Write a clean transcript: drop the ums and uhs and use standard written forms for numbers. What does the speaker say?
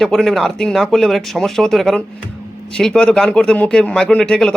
করে নেবেন। আর্থিং না করলে একটু সমস্যা হতে পারে, কারণ শিল্পী হয়তো গান করতে মুখে মাইক্রোফোনে ঠেকে গেলো।